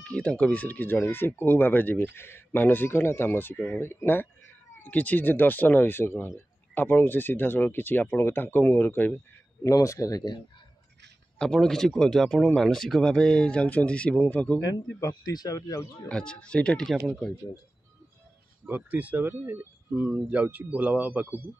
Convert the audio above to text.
କି ତାଙ୍କ ବିଷୟରେ କିଛି ଜଣେଇବେ। ସେ କେଉଁ ଭାବେ ଯିବେ, ମାନସିକ ନା ତାମସିକ ଭାବେ ନା କିଛି ଦର୍ଶନ ବିଷୟକ ଭାବେ, ଆପଣଙ୍କୁ ସେ ସିଧାସଳଖ କିଛି ଆପଣଙ୍କ ତାଙ୍କ ମୁହଁରୁ କହିବେ। ନମସ୍କାର ଆଜ୍ଞା, ଆପଣ କିଛି କୁହନ୍ତୁ, ଆପଣ ମାନସିକ ଭାବେ ଯାଉଛନ୍ତି ଶିବଙ୍କ ପାଖକୁ? ଏମିତି ଭକ୍ତି ହିସାବରେ ଯାଉଛି। ଆଚ୍ଛା, ସେଇଟା ଟିକେ ଆପଣ କହିଦିଅନ୍ତୁ। ଭକ୍ତି ହିସାବରେ ଯାଉଛି ଭୋଲା ବାବା ପାଖକୁ।